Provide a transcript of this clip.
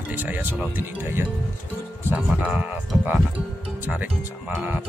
Saya Solahuddin Hidayat sama Bapak Carik sama.